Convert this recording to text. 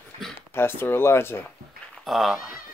Pastor Elijah.